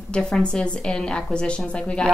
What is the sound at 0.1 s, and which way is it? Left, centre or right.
A woman's voice, centre.